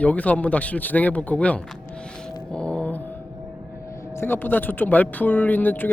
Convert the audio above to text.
여기서 한번 낚시를 진행해 볼 거고요. 생각보다 저쪽 말풀 있는 쪽에.